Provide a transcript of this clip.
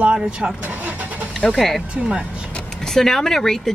Lot of chocolate. Okay. Too much. So now I'm going to rate the